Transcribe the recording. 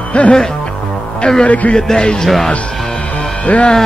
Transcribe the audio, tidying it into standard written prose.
Everybody can get dangerous. Yeah.